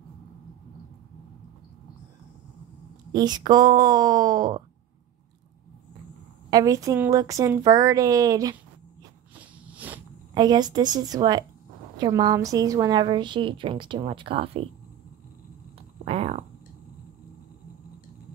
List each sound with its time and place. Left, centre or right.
3.1 s a woman's voice: centre
6.5 s a woman's voice: centre
9.3 s a sound: centre
12.0 s a woman's voice: centre
16.1 s a woman's voice: right